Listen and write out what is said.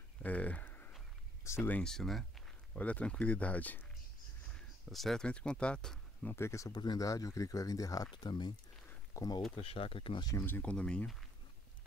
Silêncio, né? Olha a tranquilidade. Tá certo? Entre em contato. Não perca essa oportunidade. Eu creio que vai vender rápido também, como a outra chácara que nós tínhamos em condomínio.